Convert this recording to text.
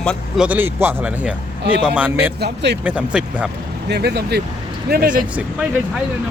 มันโรตารี่กว้างเท่าไหร่นะเฮียนี่ประมาณเมตร 30 เมตร30นะครับ เนี่ยเมตร30เนี่ยไม่เคย 30 ไม่เคยใช้เลยนะ